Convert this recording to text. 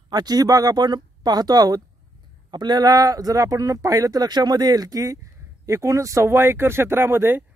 आजची ही बाग आपण पाहतो आहोत. आपल्याला जर आपण पाहिलं तर लक्षामध्ये येईल की एकूण 1.25 एकर क्षेत्रामध्ये.